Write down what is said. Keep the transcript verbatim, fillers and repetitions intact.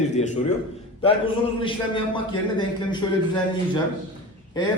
Diye soruyor. Ben uzun uzun işlem yapmak yerine denklemi şöyle düzenleyeceğim. E.